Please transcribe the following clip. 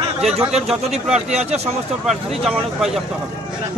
যে জোটের যতটি প্রার্থী আছে সমস্ত প্রার্থীরই জামানত বাজেয়াপ্ত হবে।